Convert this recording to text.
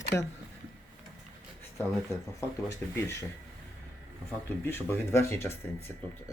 Тен. Сталий тен. По факту, бачите, більше. По факту більше, бо він в верхній частинці тут.